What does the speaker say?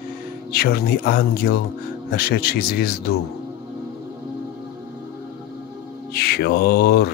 Черный ангел, нашедший звезду. Черный.